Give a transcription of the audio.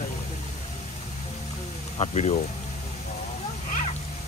อัดวิดีโอ